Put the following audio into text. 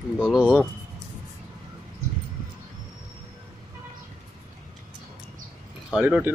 बोलो, खा ली रोटी?